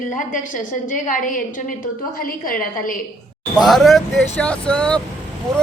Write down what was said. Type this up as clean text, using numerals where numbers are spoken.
जिल्हाध्यक्ष संजय गाडे यांच्या नेतृत्वाखाली करण्यात आले. भारत देशासह.